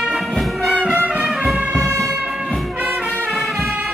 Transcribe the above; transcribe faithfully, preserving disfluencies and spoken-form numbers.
(no speech)